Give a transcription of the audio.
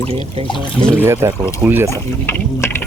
জেতা, ফুল জেতা।